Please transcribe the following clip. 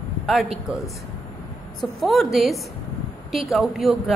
articles. So for this, take out your